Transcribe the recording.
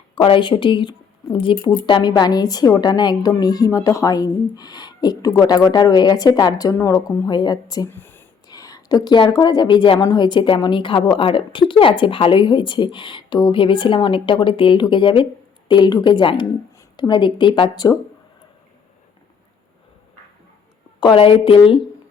কড়াইশুঁটির যে পুরটা আমি বানিয়েছি ওটা না একদম মিহি মতো হয়নি, একটু গোটা গোটা রয়ে গেছে, তার জন্য ওরকম হয়ে যাচ্ছে। তো কি আর করা যাবে, যেমন হয়েছে তেমনই খাবো। আর ঠিকই আছে, ভালোই হয়েছে। তো ভেবেছিলাম অনেকটা করে তেল ঢুকে যাবে, তেল ঢুকে যায়নি, তোমরা দেখতেই পাচ্ছ। কড়াইয়ে তেল।